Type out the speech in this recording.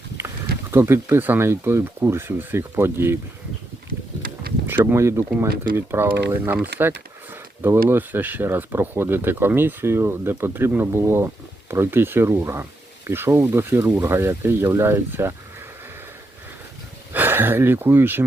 Хто підписаний, той в курсі всіх подій. Щоб мої документи відправили на МСЕК, довелося ще раз проходити комісію, де потрібно було пройти хірурга. Пішов до хірурга, який є лікуючим.